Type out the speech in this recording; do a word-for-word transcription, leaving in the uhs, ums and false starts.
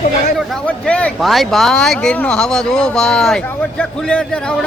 ભાઈ ભાઈ ગીરનો હવા જો ભાઈ. ખુલે.